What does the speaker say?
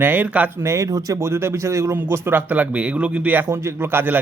ন্যায়ের হচ্ছে বৈধতা বিচার, এগুলো মুখস্থ রাখতে লাগবে, এগুলো কিন্তু এখন যেগুলো কাজে লাগবে।